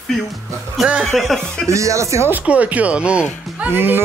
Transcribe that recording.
Fio. É. E ela se enroscou aqui, ó, no...